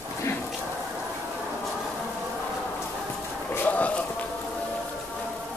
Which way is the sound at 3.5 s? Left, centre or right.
Left.